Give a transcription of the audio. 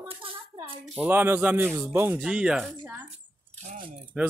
Olá, meus amigos, bom dia. Meus